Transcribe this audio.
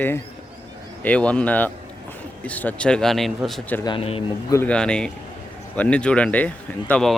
A1 structure కానీ, infrastructure కానీ, ముగ్గులు కానీ ఇవన్నీ చూడండి ఎంత బాగుంది.